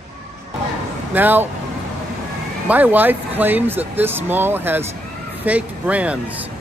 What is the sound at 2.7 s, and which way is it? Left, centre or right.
Speech, centre.